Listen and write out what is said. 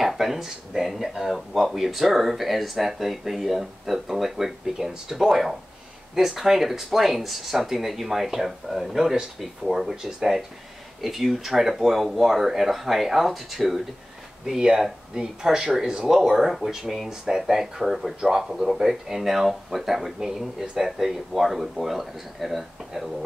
Happens, then what we observe is that the liquid begins to boil. This kind of explains something that you might have noticed before, which is that if you try to boil water at a high altitude, the pressure is lower, which means that that curve would drop a little bit, and now what that would mean is that the water would boil at a lower